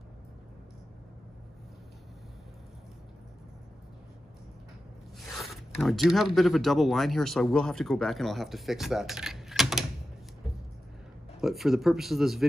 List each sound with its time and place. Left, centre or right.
5.4 s speech: centre
11.4 s speech: centre